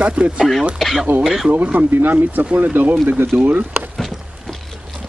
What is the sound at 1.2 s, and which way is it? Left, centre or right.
Speech, centre.